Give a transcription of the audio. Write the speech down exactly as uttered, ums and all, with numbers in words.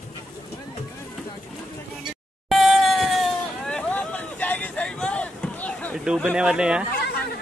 डूबने वाले हैं।